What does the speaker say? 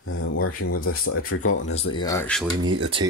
Working with this that I'd forgotten is that you actually need to take